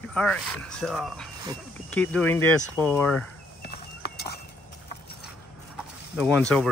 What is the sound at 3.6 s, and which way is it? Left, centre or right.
Horse, left.